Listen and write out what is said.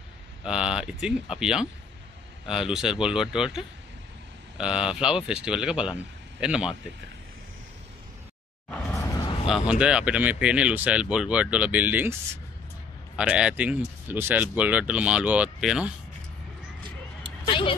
ඉතින් අපි යන් ලුසයිල් බොල්වර්ඩ් වලට ෆ්ලවර් ෆෙස්ටිවල් එක බලන්න. එන්න මාත් එක්ක. හොඳයි, අපිට මේ පේන්නේ ලුසයිල් බොල්වර්ඩ් වල බිල්ඩින්ග්ස්. අර ඈතින් ලුසයිල් බොල්වර්ඩ් වල මාළුවවත් පේනවා.